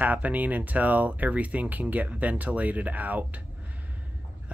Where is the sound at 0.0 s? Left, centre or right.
Right.